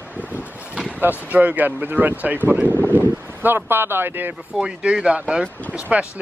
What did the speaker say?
That's the drogue end with the red tape on it. Not a bad idea before you do that though, especially